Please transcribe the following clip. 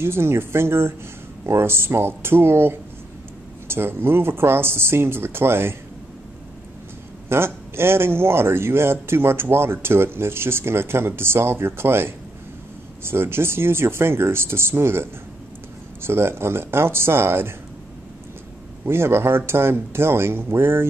Using your finger or a small tool to move across the seams of the clay. Not adding water. You add too much water to it and it's just going to kind of dissolve your clay. So just use your fingers to smooth it so that on the outside we have a hard time telling where